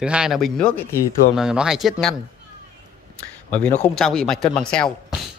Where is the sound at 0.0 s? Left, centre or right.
Centre.